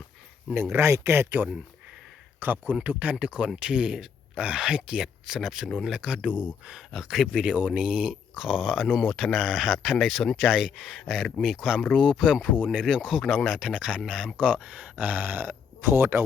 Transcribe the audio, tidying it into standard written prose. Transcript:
หนึ่งไร่แก้จน ขอบคุณทุกท่านทุกคนที่ให้เกียรติสนับสนุนและก็ดูคลิปวิดีโอนี้ ขออนุโมทนาหากท่านใดสนใจ มีความรู้เพิ่มพูนในเรื่องโคกหนองนาธนาคารน้ำก็ โพสต์เอา